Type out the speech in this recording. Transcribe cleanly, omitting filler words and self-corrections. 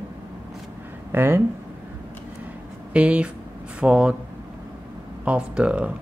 And A4 of the